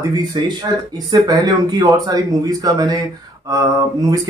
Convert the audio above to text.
अदिवी शेष। शायद इससे पहले उनकी और सारी मूवीज का मैंने मूवीज।